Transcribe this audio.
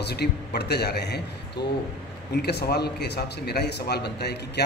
Positive बढ़ते जा रहे हैं, तो उनके सवाल के हिसाब से मेरा ये सवाल बनता है कि क्या।